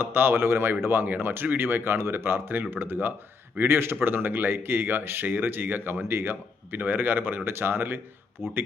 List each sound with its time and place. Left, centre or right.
0.0 s speech: right